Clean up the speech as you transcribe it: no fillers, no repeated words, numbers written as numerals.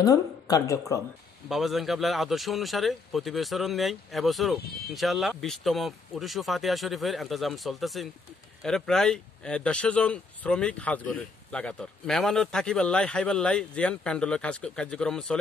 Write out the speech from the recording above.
কার্যক্রম। বাবাজান কেবলার আদর্শ অনুসারে প্রতি বছর ন্যায় এবছরও ইনশাআল্লাহ 20তম উরুসু ফাতিহা শরীফের ইন্তজাম চলতেছে। এর প্রায় 150 জন শ্রমিক হাজ করে লাগাতার। মেহমানের থাকিবার লাই, হাইবার লাই যিয়ান প্যান্ডেলের কার্যক্রম চলে।